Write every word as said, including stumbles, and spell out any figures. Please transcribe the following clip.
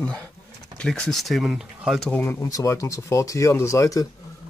Klicksystemen, Halterungen und so weiter und so fort. Hier an der Seite.